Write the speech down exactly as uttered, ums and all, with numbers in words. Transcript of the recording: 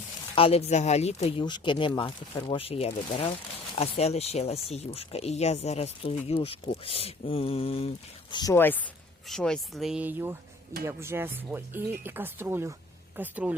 Але взагалі-то юшки нема. Тепер ось я вибирала, а все лишилася юшка. І я зараз ту юшку м- в щось, в щось лию, і як вже свой, і, і каструлю, каструлю.